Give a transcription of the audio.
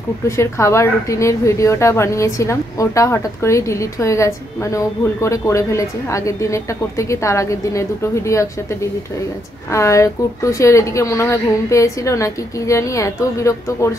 কুট্টুসের খাবার রুটিনের ভিডিওটা বানিয়েছিলাম, ওটা হঠাৎ করেই ডিলিট হয়ে গেছে, মানে ও ভুল করে করে ফেলেছে। আগের দিন একটা করতে গিয়ে তার আগের দিনে দুটো ভিডিও একসাথে ডিলিট হয়ে গেছে। আর কুট্টুসের এদিকে মনে হয় ঘুম পেয়েছিল নাকি কি জানি, এত বিরক্ত।